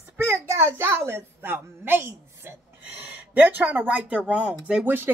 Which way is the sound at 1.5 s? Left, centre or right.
Right.